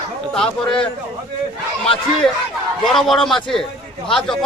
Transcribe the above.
তারপরে মাছি, বড় বড় মাছি, ভাত যখন।